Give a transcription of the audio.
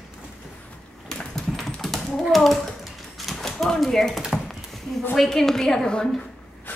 Whoa. Oh dear. You've awakened the other one.